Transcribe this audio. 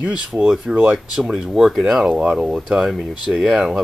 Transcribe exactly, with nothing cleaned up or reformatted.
Useful if you're like somebody's working out a lot all the time and you say, yeah, I don't have